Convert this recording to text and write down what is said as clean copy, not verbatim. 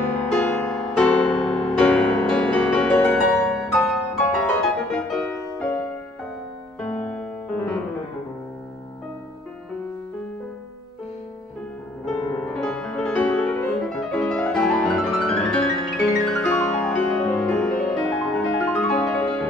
(no speech)